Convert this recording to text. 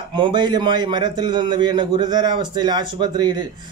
മൊബൈലുമായി മരത്തിൽ നിന്ന് വീണ് ഗുരുതരാവസ്ഥയിൽ ആശുപത്രിയിൽ.